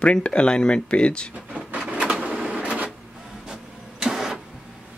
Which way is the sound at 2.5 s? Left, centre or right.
Right.